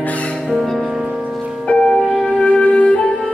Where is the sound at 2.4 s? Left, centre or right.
Left.